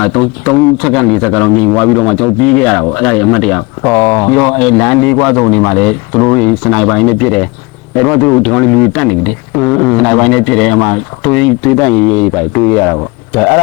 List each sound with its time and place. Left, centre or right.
0.0 s a man's voice: centre
8.2 s a man's voice: centre